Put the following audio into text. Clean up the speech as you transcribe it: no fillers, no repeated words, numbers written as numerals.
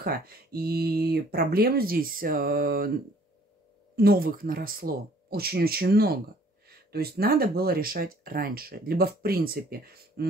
И проблем здесь новых наросло очень-очень много. То есть надо было решать раньше. Либо, в принципе,